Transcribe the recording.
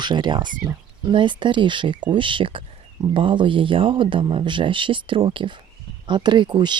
Рясно. Найстаріший кущик балує ягодами вже 6 років, а три кущики.